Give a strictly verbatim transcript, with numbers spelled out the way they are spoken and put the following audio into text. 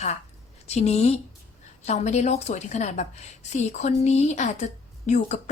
ค่ะ ทีนี้ เราไม่ได้โลกสวยถึงขนาดแบบสี่คนนี้อาจจะอยู่กับ